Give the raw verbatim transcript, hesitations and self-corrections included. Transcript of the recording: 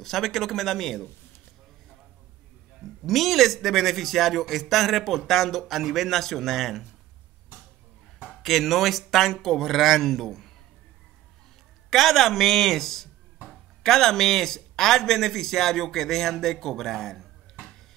¿Sabe qué es lo que me da miedo? Miles de beneficiarios están reportando a nivel nacional que no están cobrando. Cada mes, cada mes hay beneficiarios que dejan de cobrar.